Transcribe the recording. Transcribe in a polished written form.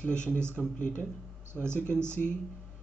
Installation is completed. So as you can see,